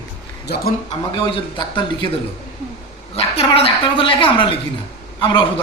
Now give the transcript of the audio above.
যখন আমাকে ওই যে ডাক্তার লিখে দিল, ডাক্তার মানে ডাক্তার মতো লেখে, আমরা লিখি না, আমরা ওষুধ।